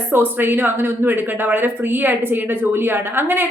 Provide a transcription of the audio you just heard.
സ്ട്രെയിനോ അങ്ങനെ ഒന്നും എടുക്കണ്ട, വളരെ ഫ്രീ ആയിട്ട് ചെയ്യേണ്ട ജോലിയാണ്. അങ്ങനെ.